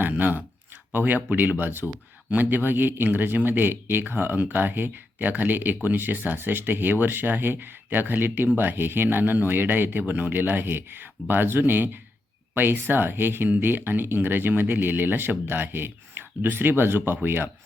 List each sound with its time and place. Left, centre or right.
0.0 s speech: right